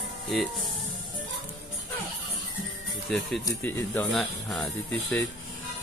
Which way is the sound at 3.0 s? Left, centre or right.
Centre.